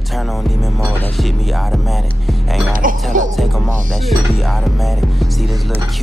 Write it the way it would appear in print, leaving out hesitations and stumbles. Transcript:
Turn on demon mode, that shit be automatic. Ain't gotta tell her, take 'em off, that shit be automatic. See this little